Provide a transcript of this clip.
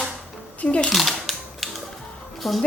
튕겨줍니다. 그런데